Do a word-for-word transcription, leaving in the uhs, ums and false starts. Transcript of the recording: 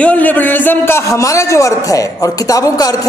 Neo liberalism का हमारा जो अर्थ है और किताबों का अर्थ।